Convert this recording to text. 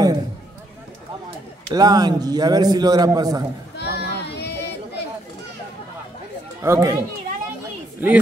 La Angie, a ver si logra pasar. Ok.